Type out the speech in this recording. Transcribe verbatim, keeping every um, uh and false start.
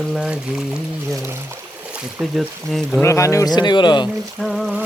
লাগিয়া এত যত্নে আপনার পানি উঠছে নি গরো?